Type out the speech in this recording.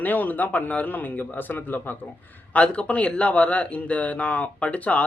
ஒன்று தான் பண்ணாருன்னு நம்ம இங்கே வசனத்தில் பார்க்குறோம். அதுக்கப்புறம் எல்லா வர இந்த நான் படித்த